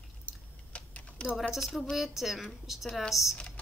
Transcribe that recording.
Dobra, to spróbuję tym. Jeszcze raz.